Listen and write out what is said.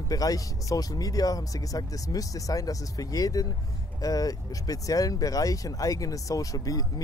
Bereich Social Media haben sie gesagt, es müsste sein, dass es für jeden speziellen Bereich ein eigenes Social